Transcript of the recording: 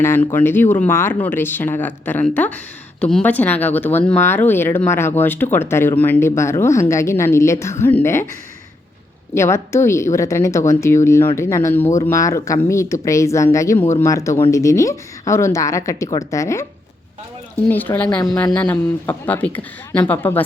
ಅಂದ್ಕೊಂಡಿದ್ವಿ. ಇವರು ಮಾರು ನೋಡ್ರಿ ಎಷ್ಟು ಚೆನ್ನಾಗಿ ಹಾಕ್ತಾರಂತ, ತುಂಬ ಚೆನ್ನಾಗಾಗುತ್ತೆ. ಒಂದು ಮಾರು ಎರಡು ಮಾರು ಆಗುವಷ್ಟು ಕೊಡ್ತಾರೆ ಇವರು ಮಂಡಿ ಬಾರು. ಹಾಗಾಗಿ ನಾನು ಇಲ್ಲೇ ತೊಗೊಂಡೆ. ಯಾವತ್ತೂ ಇವ್ರ ಹತ್ರನೇ ತೊಗೊತೀವಿ. ಇಲ್ಲಿ ನೋಡಿರಿ, ನಾನೊಂದು 3 ಮಾರು ಕಮ್ಮಿ ಇತ್ತು ಪ್ರೈಸ್, ಹಂಗಾಗಿ 3 ಮಾರು ತೊಗೊಂಡಿದ್ದೀನಿ. ಅವರು ಒಂದು ದಾರ ಕಟ್ಟಿ ಕೊಡ್ತಾರೆ. ಇನ್ನು ಇಷ್ಟರೊಳಗೆ ನಮ್ಮನ್ನು ನಮ್ಮ ಪಪ್ಪ ಬಸ್.